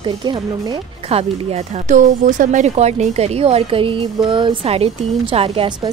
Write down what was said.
करके हम लोग ने खा भी लिया था। तो वो सब मैं रिकॉर्ड नहीं करी और करीब 3:30-4 के आसपास।